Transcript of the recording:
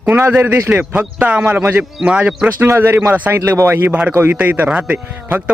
कुणाला जरी दिसले फक्त आम्हाला, म्हणजे माझ्या प्रश्नाला जरी मला सांगितलं बाबा ही भाडकाऊ इथं इथं राहते, फक्त.